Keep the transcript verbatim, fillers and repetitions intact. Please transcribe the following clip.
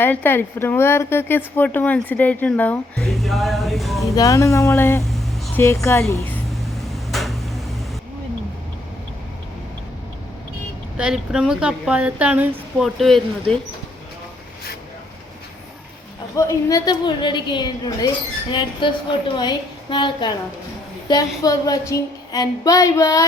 തളിപ്പറമ്പുകാർക്കൊക്കെ spot മനസ്സിലായിട്ടുണ്ടാവും. ഇതാണ് നമ്മളെ ചേക്കാലീസ്. തളിപ്പറമ്പ് കപ്പാലത്താണ് സ്പോട്ട് വരുന്നത്. അപ്പോൾ ഇന്നത്തെ ഫുഡ് അടി കഴിഞ്ഞിട്ടുണ്ട്. ഇനി അടുത്ത സ്പോട്ടുമായി നാളെ കാണാം. Thanks for watching and bye bye.